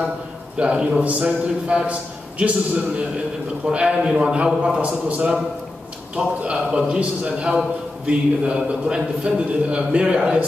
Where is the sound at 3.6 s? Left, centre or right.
Centre.